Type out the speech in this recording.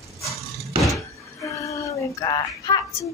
We've got pots and